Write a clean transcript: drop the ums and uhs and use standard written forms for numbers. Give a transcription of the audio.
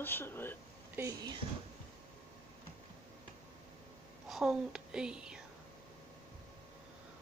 E. Hold E.